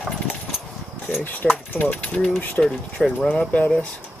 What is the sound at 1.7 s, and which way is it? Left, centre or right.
Speech, left.